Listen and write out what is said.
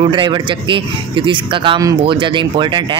Driver चक्के, क्योंकि इसका काम बहुत ज़्यादा इंपॉर्टेंट है।